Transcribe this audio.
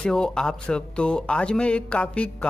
हो आप सब। तो आज मैं एक काफ़ी।